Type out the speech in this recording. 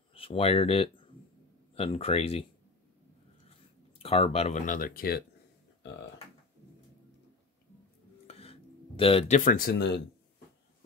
Just wired it. Nothing crazy. Carb out of another kit. The difference in the